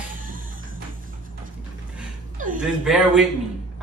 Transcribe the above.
Just bear with me.